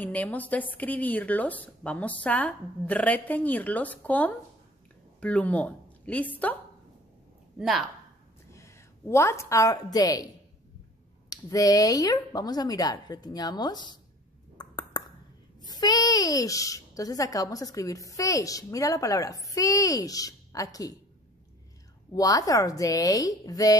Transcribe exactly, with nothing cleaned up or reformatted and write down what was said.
Terminemos de escribirlos, vamos a reteñirlos con plumón. ¿Listo? Now, what are they? They, vamos a mirar, retiñamos. Fish. Entonces acá vamos a escribir fish. Mira la palabra fish aquí. What are they? They.